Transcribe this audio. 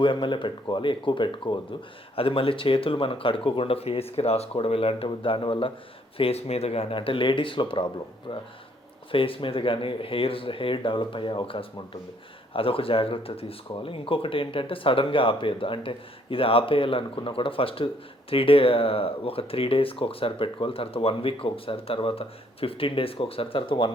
ml పెట్టుకోవాలి, ఎక్కువ పెట్టుకోవద్దు. అది మళ్ళీ చేతులు మనం కడుక్కోకుండా ఫేస్కి రాసుకోవడం ఇలాంటి దానివల్ల ఫేస్ మీద కానీ, అంటే లేడీస్లో ప్రాబ్లం, ఫేస్ మీద కానీ హెయిర్ డెవలప్ అయ్యే అవకాశం ఉంటుంది. అదొక జాగ్రత్త తీసుకోవాలి. ఇంకొకటి ఏంటంటే సడన్గా ఆపేయద్దు. అంటే ఇది ఆపేయాలనుకున్నా కూడా ఫస్ట్ 3 ఒక 3 డేస్కి ఒకసారి పెట్టుకోవాలి, తర్వాత 1 వీక్ ఒకసారి, తర్వాత 15 డేస్కి ఒకసారి, తర్వాత 1